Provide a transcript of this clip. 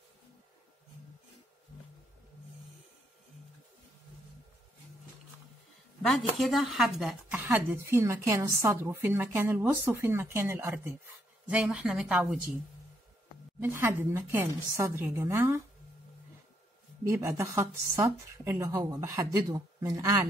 بعد كده هبدأ أحدد فين مكان الصدر وفين مكان الوسط وفين مكان الأرداف زي ما إحنا متعودين. بنحدد مكان الصدر يا جماعة، بيبقى ده خط الصدر اللي هو بحدده من أعلى.